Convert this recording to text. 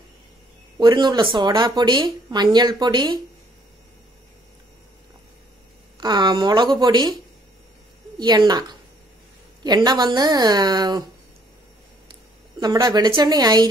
ഒരു നുള്ളു സോഡാപ്പൊടി, മഞ്ഞൾപ്പൊടി, മുളക് പൊടി, എണ്ണ. എണ്ണ വന്ന് നമ്മുടെ വെളിച്ചെണ്ണയായി.